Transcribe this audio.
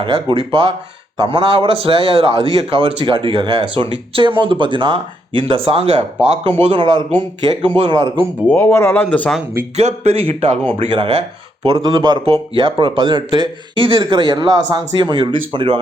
குறிப்பாக தமன்னாவோட ஸ்ரேயா அதில் அதிக கவர்ச்சி காட்டியிருக்காங்க. ஸோ நிச்சயமாக வந்து பார்த்தீங்கன்னா இந்த சாங்கை பார்க்கும்போதும் நல்லாயிருக்கும், கேட்கும்போதும் நல்லாயிருக்கும். ஓவராலாக இந்த சாங் மிகப்பெரிய ஹிட் ஆகும் அப்படிங்கிறாங்க. பொறுத்து வந்து பார்ப்போம். ஏப்ரல் 18 மீதி இருக்கிற எல்லா சாங்ஸையும் அவங்க ரிலீஸ் பண்ணிடுவாங்க.